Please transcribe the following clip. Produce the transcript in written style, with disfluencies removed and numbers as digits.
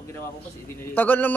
Ginawa ko, boss, Tagal naman.